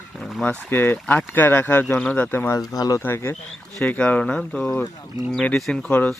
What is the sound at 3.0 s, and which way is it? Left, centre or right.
Speech, left.